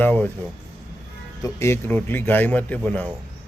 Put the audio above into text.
બનાવો છો તો એક રોટલી ગાય માટે બનાવો.